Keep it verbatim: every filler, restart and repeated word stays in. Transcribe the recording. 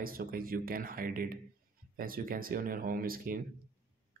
So guys, you can hide it. As you can see on your home screen,